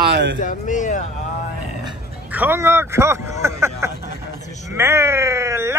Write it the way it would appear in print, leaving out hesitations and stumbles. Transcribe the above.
Der Meeraal. Konger, Konger. Merlin.